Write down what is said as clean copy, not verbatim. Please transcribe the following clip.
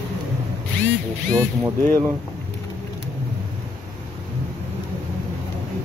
Esse outro modelo.